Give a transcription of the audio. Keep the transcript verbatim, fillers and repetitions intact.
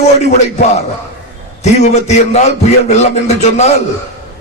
ஓடி உழைப்பார். தீ விபத்து என்றால், புயல் வெள்ளம் என்று சொன்னால்.